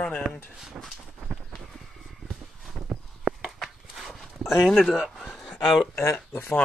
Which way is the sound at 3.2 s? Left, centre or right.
Centre.